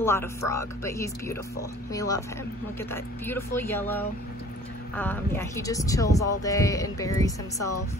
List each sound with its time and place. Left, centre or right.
0.0 s speech: centre